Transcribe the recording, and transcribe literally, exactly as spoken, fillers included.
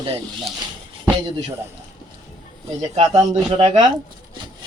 এই যে দুশো টাকা, এই যে কাতান দুশো টাকা।